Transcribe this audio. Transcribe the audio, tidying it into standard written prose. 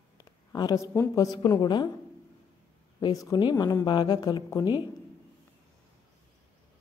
అర స్పూన్ పసుపును కూడా వేసుకుని మనం బాగా కలుపుకొని.